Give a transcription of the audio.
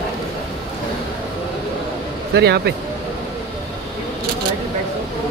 Sir यहाँ पे।